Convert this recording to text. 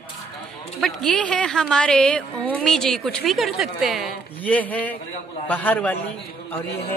But ये है हमारे ओमी जी, कुछ भी कर सकते हैं। ये है बाहर वाली और ये है।